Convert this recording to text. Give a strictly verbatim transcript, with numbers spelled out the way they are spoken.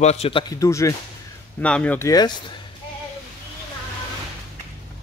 Zobaczcie, taki duży namiot jest.